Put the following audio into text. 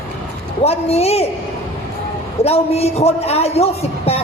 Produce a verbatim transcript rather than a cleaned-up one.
วันนี้เรามีคนอายุ สิบแปด